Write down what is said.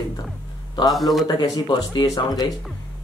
एकदम। तो आप लोगों तक ऐसी पहुंचती है साउंड गाइस।